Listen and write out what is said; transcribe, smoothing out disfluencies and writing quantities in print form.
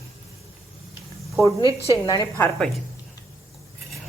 फोडणीत शेंगदाणे फार पाहिजे.